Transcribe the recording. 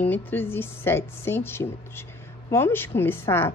E 7 centímetros. Vamos começar